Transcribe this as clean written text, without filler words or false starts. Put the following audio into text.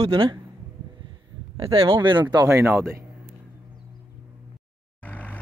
Tudo, né? Mas aí, vamos ver onde tá o Reinaldo aí.